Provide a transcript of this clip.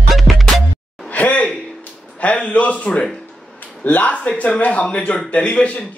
Hey hello student, last lecture में हमने जो डेरिवेशन